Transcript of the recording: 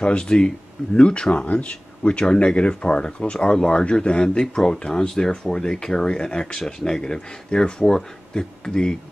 the neutrons, which are negative particles, are larger than the protons, therefore they carry an excess negative. Therefore, the